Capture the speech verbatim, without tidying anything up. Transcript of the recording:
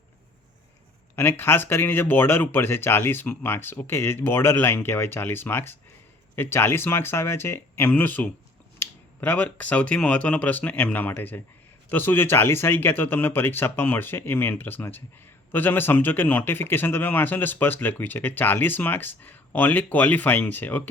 અને ખાસ કરીને જે બોર્ડર ઉપર છે ચાલીસ માર્ક્સ, ઓકે, એ બોર્ડર લાઇન કહેવાય ચાલીસ માર્ક્સ, એ ચાલીસ માર્ક્સ આવ્યા છે એમનું શું? બરાબર, સૌથી મહત્ત્વનો પ્રશ્ન એમના માટે છે. તો શું જો ચાલીસ આવી ગયા તો તમને પરીક્ષા આપવા મળશે? એ મેઇન પ્રશ્ન છે. તો તમે સમજો કે નોટિફિકેશન તમે વાંચો ને, સ્પષ્ટ લખ્યું છે કે ચાલીસ marks only qualifying છે, ઓકે.